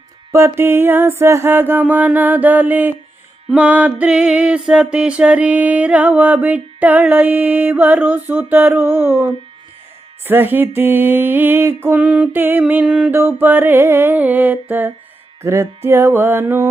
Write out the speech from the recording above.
ಪತಿಯ ಸಹಗಮನದಲ್ಲಿ ಮಾದ್ರಿ ಸತಿ ಶರೀರವ ಬಿಟ್ಟಳೈವರು ಸುತರು. ಸಹಿತೀ ಕುಂತಿ ಮಿಂದು ಪರೇತ ಕೃತ್ಯವನು.